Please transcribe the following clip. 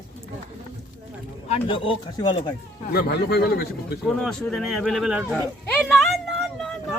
ও খাসি ভালো খায়। না, ভালো খাই বলে বেশি বেশি। কোনো অসুবিধা নেই, অ্যাভেলেবেল আর। এই না না না।